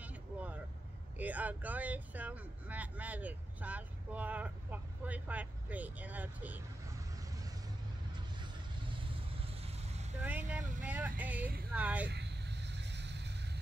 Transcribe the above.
Water. You are going some magic signs for 45 Street NLT. During the middle-aged night.